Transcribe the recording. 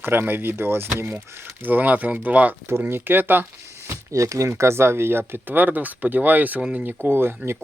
Окреме відео зніму. Задонатив два турнікета. Як він казав, і я підтвердив, сподіваюся, вони ніколи.